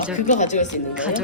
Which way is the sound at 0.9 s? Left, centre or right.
Centre.